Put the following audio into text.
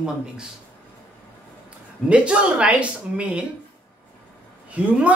Human beings. Natural rights mean human.